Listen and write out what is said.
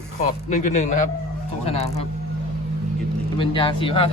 ขอบ 1.1 นะครับทุกสนามครับ จะเป็นยาง45